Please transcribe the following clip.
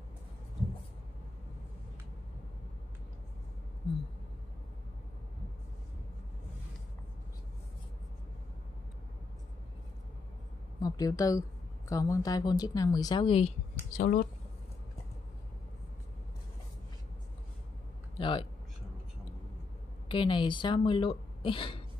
1,4 triệu. Còn vân tay full chức năng 16 GB, 6 lút. Rồi. Cây này 60 lút.